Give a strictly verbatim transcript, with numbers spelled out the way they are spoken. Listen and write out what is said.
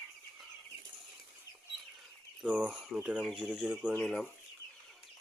তো মিটার আমি zero zero করে নিলাম।